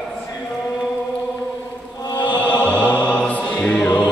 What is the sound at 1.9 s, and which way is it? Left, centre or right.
Chant, left.